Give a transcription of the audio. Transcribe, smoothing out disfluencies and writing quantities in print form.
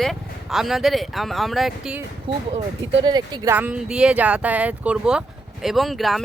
আপনাদের আমরা একটি খুব ভিতরের একটি গ্রাম দিয়ে যাতায়াত করব এবং গ্রামে।